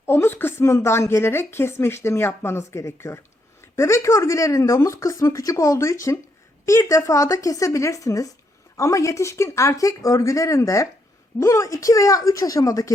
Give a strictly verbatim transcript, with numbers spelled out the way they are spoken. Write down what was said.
Omuz kısmından gelerek kesme işlemi yapmanız gerekiyor. Bebek örgülerinde omuz kısmı küçük olduğu için bir defada kesebilirsiniz. Ama yetişkin erkek örgülerinde bunu iki veya üç aşamada